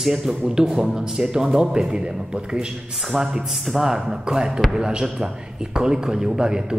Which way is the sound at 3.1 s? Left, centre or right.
Centre.